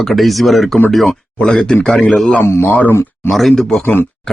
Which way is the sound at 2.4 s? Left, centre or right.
Left.